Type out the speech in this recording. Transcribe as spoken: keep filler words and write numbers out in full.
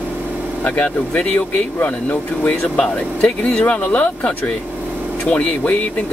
I got the video gate running, no two ways about it. Take it easy around the love country. twenty-eight waved and